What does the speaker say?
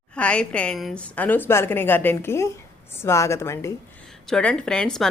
Hi friends, Anu's balcony గార్డెన్కి స్వాగతం అండి. చూడండి ఫ్రెండ్స్,